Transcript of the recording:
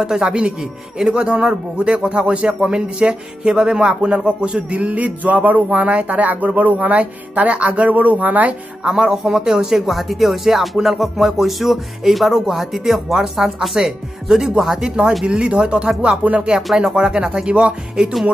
তই যাবি নেকি, এনেকুৱা ধৰণৰ বহুতে কথা কৈছে, কমেণ্ট দিছে। সেইবাবে মই আপোনালোকক কৈছোঁ, দিল্লীত যোৱাবাৰো হোৱা নাই, তাৰে আগৰবাৰো হোৱা নাই, তাৰে আগৰবাৰো হোৱা নাই, আমাৰ অসমতে হৈছে, গুৱাহাটীতে হৈছে। আপোনালোকক মই কৈছোঁ, এইবাৰো গুৱাহাটীতে হোৱাৰ চান্স আছে। যদি গুৱাহাটীত নহয় দিল্লীত হয়, তথাপিও আপোনালোকে এপ্লাই নকৰাকৈ নাথাকিব। এইটো মোৰ।